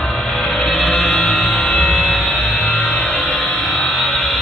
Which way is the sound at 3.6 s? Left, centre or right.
Centre.